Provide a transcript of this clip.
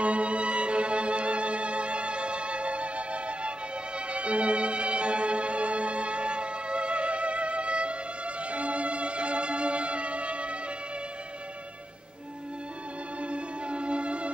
(no speech)